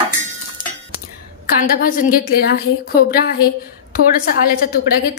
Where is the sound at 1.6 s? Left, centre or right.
Left.